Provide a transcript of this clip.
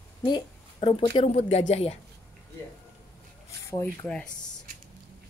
Ini rumputnya rumput gajah ya? Iya. Foie grass.